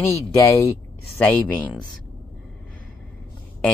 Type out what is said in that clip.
Day savings. And